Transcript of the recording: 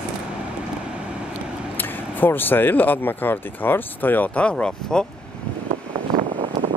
For sale at McCarthy Cars, Toyota RAV4.